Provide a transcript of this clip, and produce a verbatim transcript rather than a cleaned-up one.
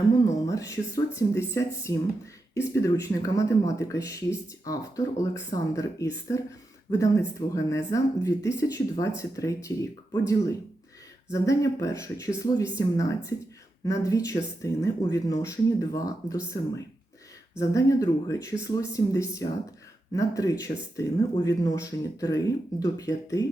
Номер шістсот сімдесят сім із підручника «Математика шість», автор Олександр Істер, видавництво «Генеза», дві тисячі двадцять третій рік. Поділи. Завдання перше. Число вісімнадцять на дві частини у відношенні два до семи. Завдання друге. Число сімдесят на три частини у відношенні три до п'яти.